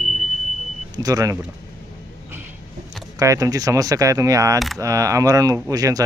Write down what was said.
जोराने बोला. काय तुमची समस्या काय? तुम्ही आज आमरण उपोषण.